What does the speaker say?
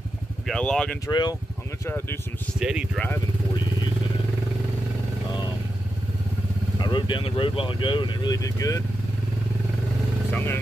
We got a logging trail. I'm gonna try to do some steady driving for you using it. I rode down the road while ago and it really did good. So I'm gonna